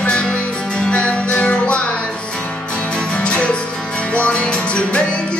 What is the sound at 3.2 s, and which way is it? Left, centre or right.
Music, left.